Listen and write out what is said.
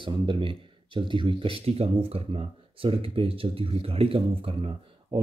समंदर में चलती हुई कश्ती का मूव करना, सड़क पे चलती हुई गाड़ी का मूव करना। और।